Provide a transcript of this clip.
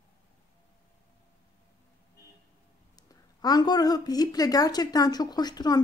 Angora iple gerçekten çok hoş duran.